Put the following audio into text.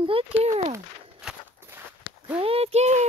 Good girl. Good girl.